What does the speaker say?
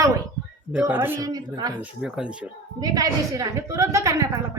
आहे तो अनियमित आहे. बेकायदेशीर. बेकायदेशीर आहे, तो रद्द करण्यात आला पाहिजे.